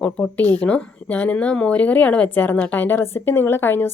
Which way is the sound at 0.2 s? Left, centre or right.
Left.